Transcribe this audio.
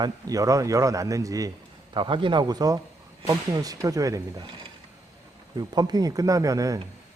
열어놨는지 다 확인하고서 펌핑을 시켜줘야 됩니다. 그리고 펌핑이 끝나면은